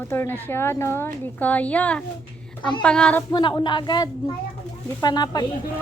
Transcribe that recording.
Motor na siya, no? Di kaya. Ang pangarap mo na una agad. Di pa napag.